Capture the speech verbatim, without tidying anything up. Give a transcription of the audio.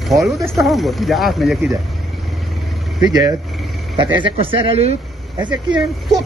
Hallod ezt a hangot? Ide, átmegyek ide. Figyeld! Tehát ezek a szerelők, ezek ilyen.